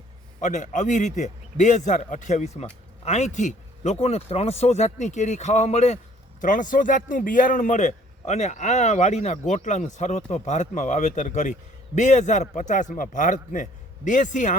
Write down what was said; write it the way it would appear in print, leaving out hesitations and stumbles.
અને આવી રીતે 2028માં અહીંથી લોકોને 300 જાતની કેરી ખાવા મળે, 300 જાતનું બિયારણ મળે અને આ વાડીના ગોટલાનું સર્વત્ર ભારતમાં વાવેતર કરી 2050માં ભારતને દેશી.